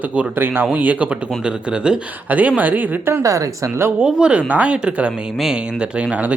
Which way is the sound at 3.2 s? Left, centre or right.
Right.